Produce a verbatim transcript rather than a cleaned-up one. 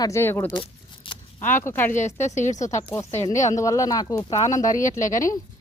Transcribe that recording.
Cut చేయకూడదు. ఆకు cut చేస్తే సీడ్స్ తక్కువ వస్తాయండి. అందువల్ల నాకు ప్రాణం దరియట్లే కానీ.